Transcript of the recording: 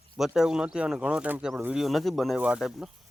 બતાવ્યું નથી અને ઘણો ટાઈમથી આપણે વિડીયો નથી બનાવ્યો આ ટાઈપનો.